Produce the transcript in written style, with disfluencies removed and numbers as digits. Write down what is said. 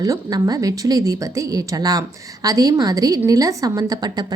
நம்ம வெற்றிலை தீபத்தை ஏற்றலாம். அதே மாதிரி நில சம்பந்தப்பட்ட